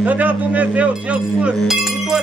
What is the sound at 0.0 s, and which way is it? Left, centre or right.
Speech, right.